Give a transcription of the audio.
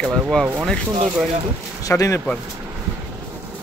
Colour, wow, অনেক সুন্দর করা কিন্তু শাটিনের পার।